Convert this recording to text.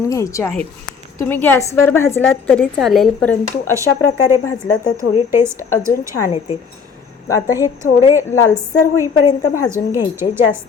घ्यायचे आहेत. तुम्ही गॅसवर भाजलात तरी चालेल, परंतु अशा प्रकारे भाजलं तर थोडी टेस्ट अजून छान येते. आता हे थोडे लालसर होईपर्यंत भाजून घ्यायचे, जास्त.